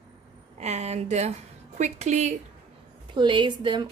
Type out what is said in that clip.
And quickly place them